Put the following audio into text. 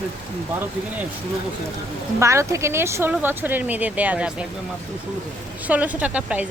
12 থেকে নিয়ে 16 বছর। 12 থেকে নিয়ে 16 বছরের মেয়েদের দেওয়া যাবে। মাত্র 1600। 1600 টাকা প্রাইস।